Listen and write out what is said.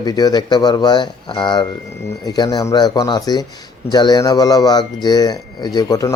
Video দেখতে পারবাই। আর এখানে আমরা এখন আছি জালিয়ানওয়ালাবাগ, যে ওই যে ঘটনা।